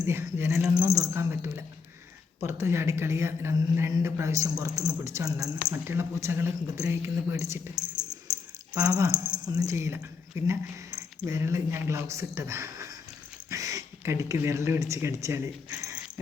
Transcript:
ജനലൊന്നും തുറക്കാൻ പറ്റൂല. പുറത്ത് ചാടിക്കളിയ. രണ്ട് പ്രാവശ്യം പുറത്തുനിന്ന് പിടിച്ചോണ്ടെന്ന് മറ്റുള്ള പൂച്ചകൾ ഉപദ്രവിക്കുന്ന പേടിച്ചിട്ട്. പാവാ, ഒന്നും ചെയ്യില്ല. പിന്നെ വിരൽ ഞാൻ ഗ്ലൗസ് ഇട്ടതാണ്, കടിക്ക് വിരൽ പിടിച്ച് കടിച്ചാൽ.